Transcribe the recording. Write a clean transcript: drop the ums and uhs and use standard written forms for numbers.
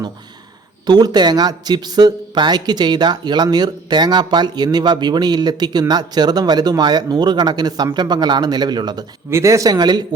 തൂൾ തേങ്ങ, chips, pack ചെയ്ത ഇളനീർ, തേങ്ങാപ്പാൽ എന്നിവ വിപണിയിലെത്തിക്കുന്ന ചെറുതും വലുതുമായ നൂറുകണക്കിന് സംരംഭങ്ങളാണ് നിലവിലുള്ളത്. വിദേശങ്ങളിൽ.